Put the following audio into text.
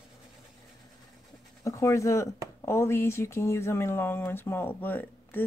Of course, all these you can use them in long or in small, but